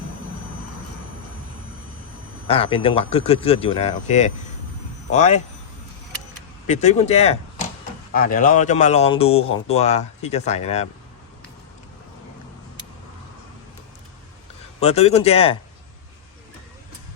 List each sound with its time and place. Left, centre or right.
2.5 s speech: centre
6.7 s speech: left
14.8 s speech: centre